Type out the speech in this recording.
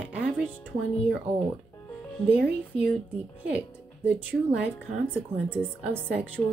The average 20-year-old. Very few depict the true life consequences of sexual